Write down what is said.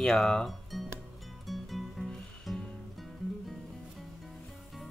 いよ。